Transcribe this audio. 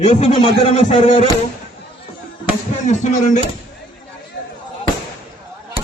ACB మధ్య Ramesh sir గారు first prize ఇస్తున్నారండి.